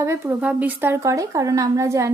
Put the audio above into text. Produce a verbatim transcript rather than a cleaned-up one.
প্রভাব বিস্তার করে, কারণ আমরা জানি।